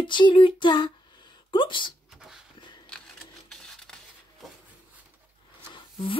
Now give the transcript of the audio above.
Petit lutin. Gloups.